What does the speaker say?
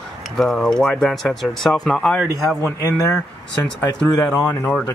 The wideband sensor itself. Now I already have one in there since I threw that on in order to